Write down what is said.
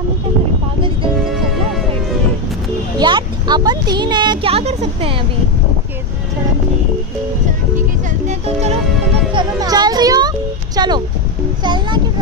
पागल, इधर से चलना उस साइड से। यार अपन तीन है, क्या कर सकते हैं अभी? चलो ठीक है, चलते हैं। तो चलो तुम लोग चलो, चल रही हो, चलो। चलना।